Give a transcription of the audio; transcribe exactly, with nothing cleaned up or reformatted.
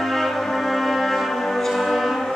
(no speech)